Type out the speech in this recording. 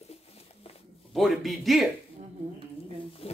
Boy to be dear.